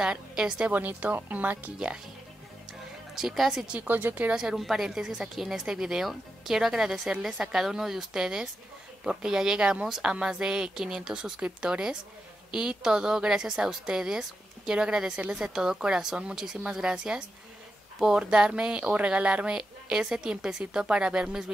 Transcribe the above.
Este bonito maquillaje. Chicas y chicos, yo quiero hacer un paréntesis aquí en este video. Quiero agradecerles a cada uno de ustedes porque ya llegamos a más de 500 suscriptores y todo gracias a ustedes. Quiero agradecerles de todo corazón, muchísimas gracias por darme o regalarme ese tiempecito para ver mis videos.